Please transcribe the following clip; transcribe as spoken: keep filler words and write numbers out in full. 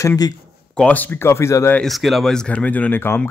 की कॉस्ट भी काफ़ी ज़्यादा है। इसके अलावा इस घर में जिन्होंने काम।